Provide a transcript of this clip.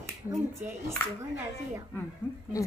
Wb mus txiav ib xwm huab ntawd xwb yom.